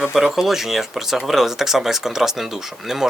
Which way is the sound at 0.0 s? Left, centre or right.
Centre.